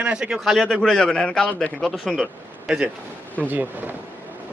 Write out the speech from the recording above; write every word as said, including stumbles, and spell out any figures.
এসে কেউ খালি হাতে ঘুরে যাবে না। কালার দেখেন কত সুন্দর, এই যে। জি।